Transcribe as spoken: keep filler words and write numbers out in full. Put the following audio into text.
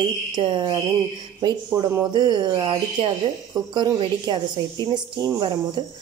Wait I mean wait போடும் போது அடிக்காது, குக்கரும் வெடிக்காது. ஸோ எப்பயுமே ஸ்டீம் வரும்போது.